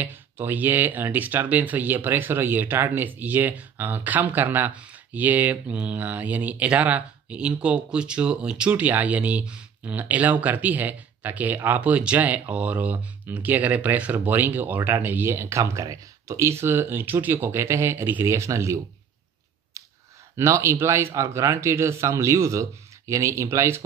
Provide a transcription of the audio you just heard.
तो ये डिस्टर्बेंस, ये प्रेशर, ये टायर्डनेस, ये कम करना, ये यानी इदारा इनको कुछ छुट्टियाँ यानी अलाउ करती है ताकि आप जाएं और क्या करें, प्रेशर, बोरिंग और टायर्डनेस ये कम करें। तो इस छुट्टियों को कहते हैं recreational leave। Now employees are granted some leaves, यानी एम्प्लॉइज़।